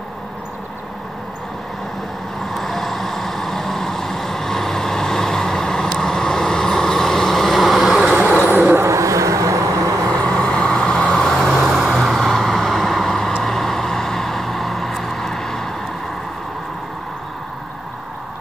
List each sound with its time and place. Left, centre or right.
2.4 s vehicle: centre
8.5 s vehicle: right
8.8 s vehicle: right
10.2 s vehicle: centre